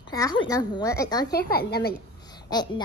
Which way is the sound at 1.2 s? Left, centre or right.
Left.